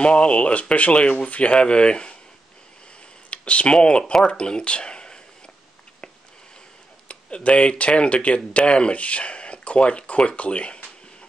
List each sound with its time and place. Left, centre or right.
0.0 s speech: centre
3.3 s a sound: left
3.7 s speech: centre
4.3 s speech: centre
7.1 s speech: centre